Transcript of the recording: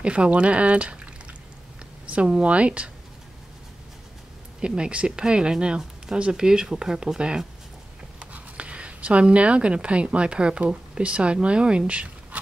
If I want to add some white, it makes it paler. Now, that's a beautiful purple there. So I'm now going to paint my purple beside my orange.